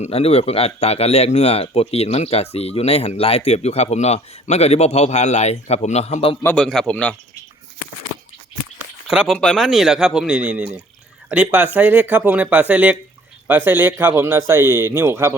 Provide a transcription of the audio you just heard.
อันนี้แบบอัตราการแลกเนื้อโปรตีนมันก็สิอยู่ในหั้นหลายเติบอยู่ครับผมเนาะ มันก็สิบ่เผาผลาญหลายครับผมเนาะ เฮามาเบิ่งครับผมเนาะ ครับผม ประมาณนี้แหละครับผม นี่ อันนี้ปลาไซส์เล็กครับผม ในปลาไซส์เล็ก ปลาไซส์เล็กครับผมนะ ไซส์นิ้วครับผม